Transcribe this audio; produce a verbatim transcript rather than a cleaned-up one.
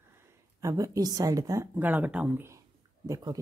अब इस साइड तक गला घटाऊंगी। देखो।